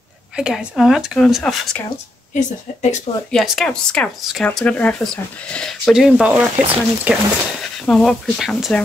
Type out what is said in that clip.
Hi guys, I'm about to go and set off for Scouts. Here's the Explorer. Yeah, Scouts. I got it right first time. We're doing bottle rockets, so I need to get my waterproof pants down.